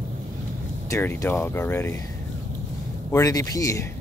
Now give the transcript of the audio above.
Dirty dog already. Where did he pee?